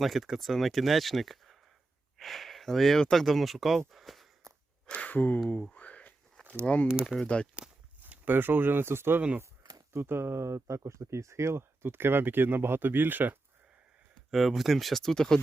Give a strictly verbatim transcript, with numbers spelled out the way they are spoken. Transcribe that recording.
Знахідка — це накінечник. Але я його так давно шукав. Фу, вам не передать. Перейшов вже на цю сторону. Тут а, також такий схил, тут кераміки набагато більше. Е, Будемо зараз тут ходити.